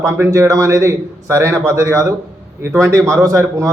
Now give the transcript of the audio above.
పంపిణీ చేయడం అనేది సరైన పద్ధతి కాదు. ఇటువంటి మరోసారి.